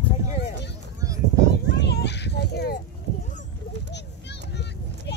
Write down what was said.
Tiger. Tiger.